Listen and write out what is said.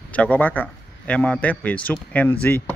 Chào các bác ạ, em test về sub NG.